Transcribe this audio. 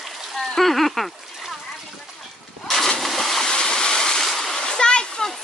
Side front.